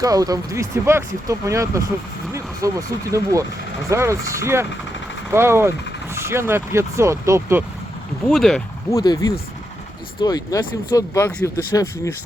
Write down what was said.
Там в 200 баксів, то понятно, що в них особо суті не було. А зараз ще впало ще на 500. Тобто буде він стоїть на 700 баксів дешевше, ніж.